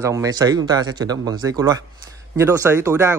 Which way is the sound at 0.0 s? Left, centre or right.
Centre.